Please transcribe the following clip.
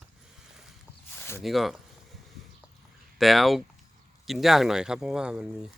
อันนี้ก็ แต่เอา กินยากหน่อยครับ เพราะว่ามันมี